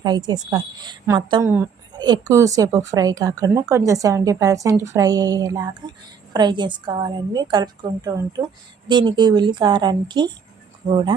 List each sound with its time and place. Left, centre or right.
0.0 s a woman's voice: centre